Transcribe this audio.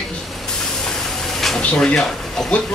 I'm sorry, yeah. What